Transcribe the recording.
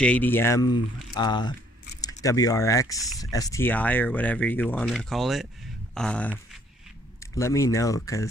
JDM, WRX, STI, or whatever you want to call it, let me know, because